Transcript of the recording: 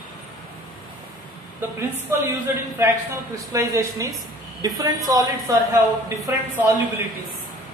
The principle used in fractional crystallization is different solids are have different solubilities.